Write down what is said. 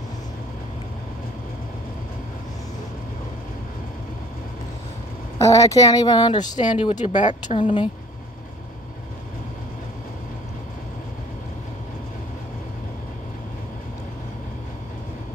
I can't even understand you with your back turned to me.